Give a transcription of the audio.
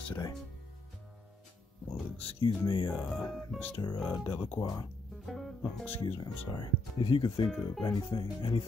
Today. Well, excuse me, Mr. Delacroix. Oh, excuse me, I'm sorry. If you could think of anything.